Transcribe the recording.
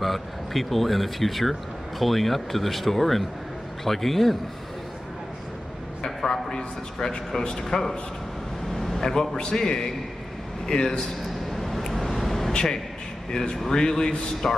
About people in the future pulling up to the store and plugging in. Have properties that stretch coast to coast. And what we're seeing is change. It is really starting.